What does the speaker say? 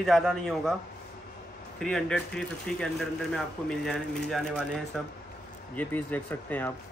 ज़्यादा नहीं होगा, 300 350 के अंदर अंदर में आपको मिल जाने वाले हैं सब। ये पीस देख सकते हैं आप।